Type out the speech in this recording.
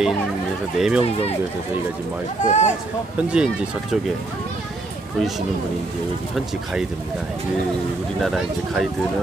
개인에서 4명 정도에서 저희가 지금 와 있고, 현재 이제 저쪽에 보이시는 분이 이제 여기 현지 가이드입니다. 우리나라 이제 가이드는.